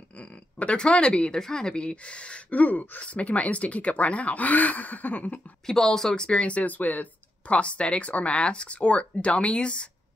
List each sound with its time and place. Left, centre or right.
0.1 s speech: left
5.7 s speech: centre
6.1 s speech: left
7.4 s speech: left